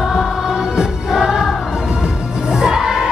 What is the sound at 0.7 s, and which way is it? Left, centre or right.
Music, centre.